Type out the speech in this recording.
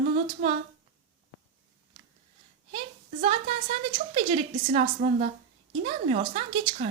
Unutma. Hem zaten sen de çok beceriklisin aslında. İnanmıyorsan geç.